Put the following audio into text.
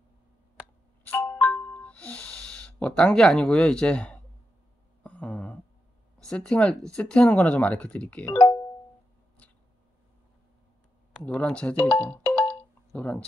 뭐 딴 게 아니고요. 이제 세팅하는 거나 좀 가르쳐 드릴게요. 노란 차 해드리고, 노란 차.